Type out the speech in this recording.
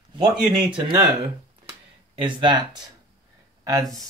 What you need to know is that, as